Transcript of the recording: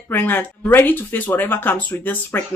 Pregnant. I'm ready to face whatever comes with this pregnancy.